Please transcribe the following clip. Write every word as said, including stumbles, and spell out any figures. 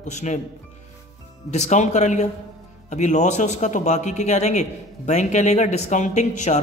उसने डिस्काउंट करा लिया, अब ये लॉस है उसका, तो बाकी के क्या आ जाएंगे, बैंक क्या लेगा, डिस्काउंटिंग चार्ज।